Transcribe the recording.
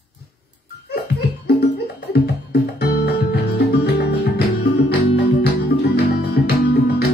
(no speech)